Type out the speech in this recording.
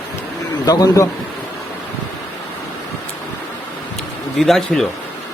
তখন তো দিদা ছিল।